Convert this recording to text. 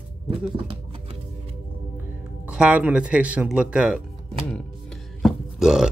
What is this? Cloud meditation, look up.